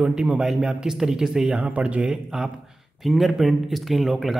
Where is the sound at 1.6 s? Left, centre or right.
Right.